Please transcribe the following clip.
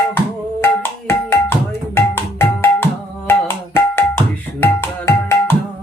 Hari Joy Nandalal, Krishna Kanai.